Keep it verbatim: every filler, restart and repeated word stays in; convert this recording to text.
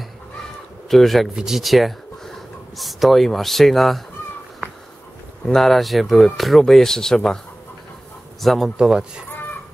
Tu już, jak widzicie, stoi maszyna. Na razie były próby, jeszcze trzeba zamontować.